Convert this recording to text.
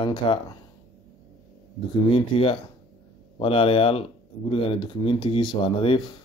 Dhanka dukumentiga, walaalayaal, gurigana dukumentigiisa waa nadiif.